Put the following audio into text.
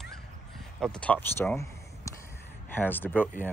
Of the Topstone has the built-in